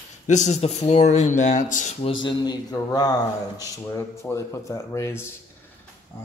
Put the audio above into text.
This is the flooring that was in the garage where before they put that raised